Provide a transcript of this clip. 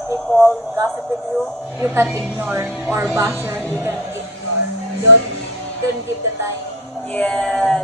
People gossip with you, you can ignore, or basher, you can ignore. Don't give the time. Yes.